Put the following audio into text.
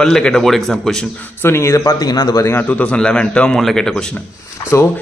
12 கேட்ட board exam question. So நீங்கள் இதை பார்த்தீங்கன்னா, அது பார்த்தீங்கன்னா 2011 டேர்ம் 1 கேட்ட கொஷின். ஸோ.